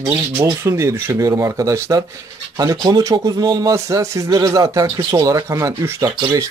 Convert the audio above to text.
Bulsun diye düşünüyorum arkadaşlar. Hani konu çok uzun olmazsa sizlere zaten kısa olarak hemen 3 dakika 5